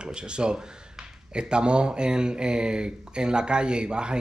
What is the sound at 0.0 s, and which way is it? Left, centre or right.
Speech, right.